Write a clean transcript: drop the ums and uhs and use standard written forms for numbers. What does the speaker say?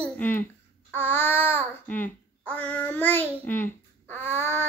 ஆ. ஆமை. ஆ.